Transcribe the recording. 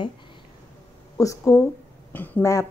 उसको मैं।